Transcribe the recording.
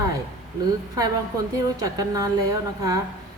หรือใครบางคนที่รู้จักกันนานแล้วนะคะ